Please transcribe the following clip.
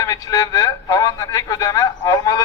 Emekçileri de tavandan ek ödeme almalı.